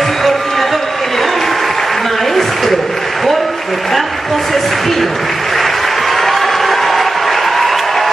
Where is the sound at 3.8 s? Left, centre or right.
Centre.